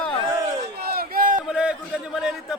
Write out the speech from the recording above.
ಮಲೆ ಗುರುಗಂಜಿ ಮಲೆ.